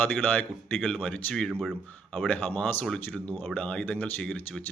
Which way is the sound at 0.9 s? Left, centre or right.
Left.